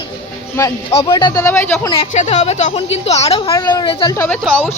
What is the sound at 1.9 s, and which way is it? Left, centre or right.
A woman's voice, left.